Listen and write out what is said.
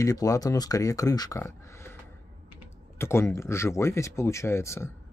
Или платану скорее крышка. Так он живой весь получается?